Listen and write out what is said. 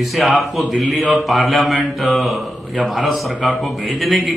इसे आपको दिल्ली और पार्लियामेंट या भारत सरकार को भेजने की।